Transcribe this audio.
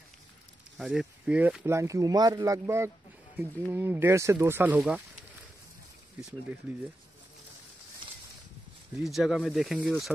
और ये प्लांट की उम्र लगभग 1.5 से 2 साल होगा। इसमें देख लीजिए, जिस जगह में देखेंगे वो सब।